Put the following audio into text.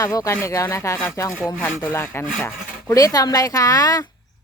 พบกันอีกแล้วนะคะ กับช่องโคมพันตุลากันค่ะ คุณฤทธิ์ทำอะไรคะ?